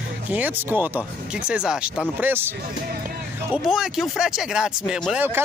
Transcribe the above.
500 conto, ó. O que que vocês acham? Tá no preço? O bom é que o frete é grátis mesmo, né? O cara